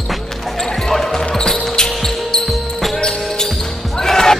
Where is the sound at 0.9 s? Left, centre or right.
Centre.